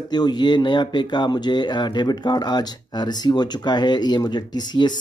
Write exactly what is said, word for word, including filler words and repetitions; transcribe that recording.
सकते हो ये नया पे का मुझे डेबिट कार्ड आज रिसीव हो चुका है। ये मुझे T C S.